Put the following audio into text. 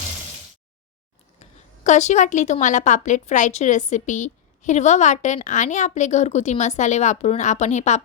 कशी वाटली तुम्हाला पापलेट फ्रायची रेसिपी? हिरवं वाटण आणि आपले घरगुती मसाले वापरून आपण हे पापलेट.